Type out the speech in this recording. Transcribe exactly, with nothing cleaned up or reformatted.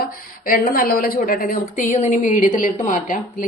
എണ്ണ നല്ലപോലെ ചൂടായിട്ട് നമുക്ക് തീ ഒന്നിനി മീഡിയത്തിലിട്ട് മാറ്റാം.